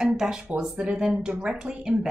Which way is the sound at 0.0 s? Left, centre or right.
Centre.